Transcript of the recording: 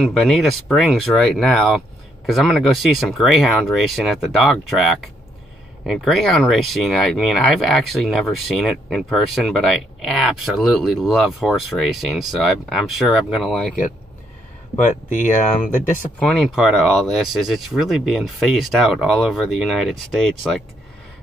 In Bonita Springs right now, because I'm going to go see some greyhound racing at the dog track. And greyhound racing, I mean, I've actually never seen it in person, but I absolutely love horse racing, so I'm sure I'm going to like it. But the disappointing part of all this is it's really being phased out all over the United States. Like,